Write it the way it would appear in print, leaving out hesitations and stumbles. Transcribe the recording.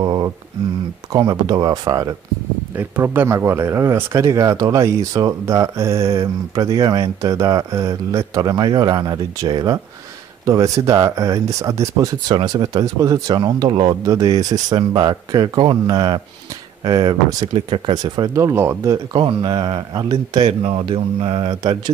Come doveva fare. Il problema qual era? Aveva scaricato la ISO praticamente da Lettore Majorana di Gela, dove si dà a disposizione, si mette a disposizione un download di Systemback con si clicca qua, si fa il download con all'interno di un tar.